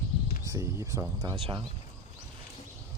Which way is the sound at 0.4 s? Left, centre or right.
Centre.